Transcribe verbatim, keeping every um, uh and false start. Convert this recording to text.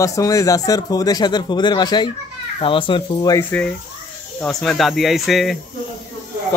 সময় যাচ্ছে ওর ফুফুদের সাথে, ফুফুদের বাসায়। তাবাসুমের ফুফু আইছে, তাবাসুমের দাদি আইছে।